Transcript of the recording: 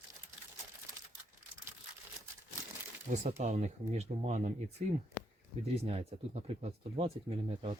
Висота у них між маном і цим відрізняється. Тут, наприклад, 120 мм, а